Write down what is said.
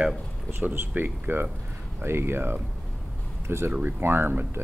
So to speak, is it a requirement to